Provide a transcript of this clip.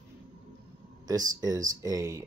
This is a